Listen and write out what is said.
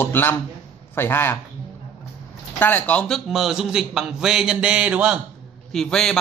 15,2 à? Ta lại có công thức M dung dịch bằng V nhân D đúng không? Thì V bằng